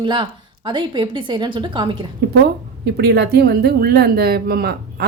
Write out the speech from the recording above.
அதை இப்போ எப்படி செய்கிறேன்னு சொல்லிட்டு காமிக்கிறேன். இப்போது இப்படி எல்லாத்தையும் வந்து உள்ளே அந்த.